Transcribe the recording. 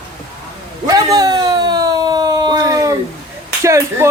এবং শেষ।